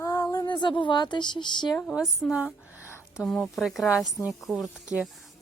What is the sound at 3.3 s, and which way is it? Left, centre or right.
Speech, centre.